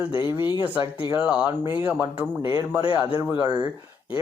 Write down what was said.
தெய்வீக சக்திகள், ஆன்மீக மற்றும் நேர்மறை அதிர்வுகள்.